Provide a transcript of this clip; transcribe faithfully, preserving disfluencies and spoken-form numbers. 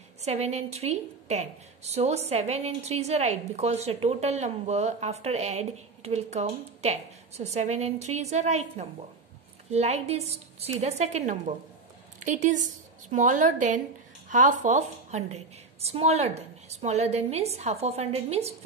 seven and three, ten. So seven and three is right because the total number after add it will come ten. So seven and three is the right number. Like this, see the second number. It is smaller than half of hundred. Smaller than. Smaller than means half of hundred means.